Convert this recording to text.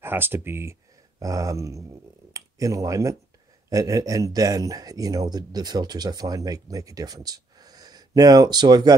has to be in alignment. And then, you know, the filters I find make a difference. Now, so I've got